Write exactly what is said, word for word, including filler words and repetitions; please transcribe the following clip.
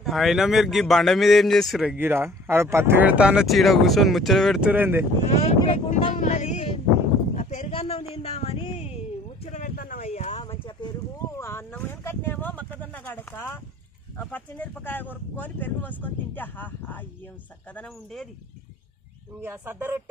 అయినా మీరు గీ బండ మీద ఏం చేస్తుర్రు? గీడ ఆడ పత్తి పెడతా అన్న చీడ కూర్చొని ముచ్చట పెడుతురేంది? గుండం ఉన్నది, ఆ పెరుగన్నం తిందామని ముచ్చట పెడుతున్నాం అయ్యా. మంచిగా పెరుగు అన్నం వెనకట్నేమో మొక్కజొన్న గడక పచ్చిమిరపకాయ కొరుక్కొని పెరుగు పోసుకొని తింటే హా హా ఏం చక్కదనం ఉండేది. ఇంకా సద్ద రొట్టె.